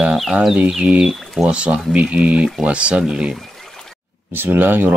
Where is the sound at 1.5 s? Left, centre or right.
Right.